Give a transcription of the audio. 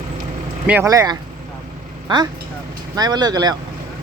เมียคนแรกอ่ะ ฮะ นายว่าเลิกกันแล้ว